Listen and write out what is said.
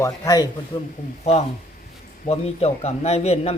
ลอดภัย เพิ่นคุ้มครอง บ่มีเจ้ากรรมนายเวรนำ